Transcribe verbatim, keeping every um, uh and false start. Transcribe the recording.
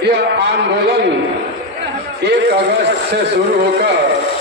यह आंदोलन एक अगस्त से शुरू होकर।